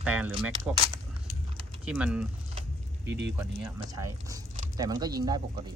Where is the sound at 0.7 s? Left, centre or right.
Centre.